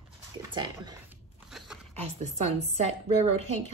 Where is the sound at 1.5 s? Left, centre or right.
Centre.